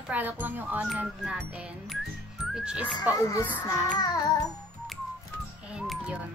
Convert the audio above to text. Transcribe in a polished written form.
Product lang yung on hand natin, which is paubos na. And yun.